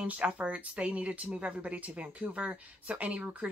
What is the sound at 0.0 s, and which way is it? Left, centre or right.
A woman's voice, right.